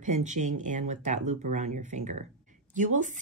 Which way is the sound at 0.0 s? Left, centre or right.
Centre.